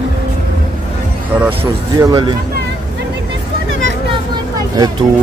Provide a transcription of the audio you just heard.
Хорошо сделали. Эту.